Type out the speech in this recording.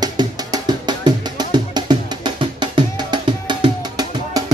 (no speech)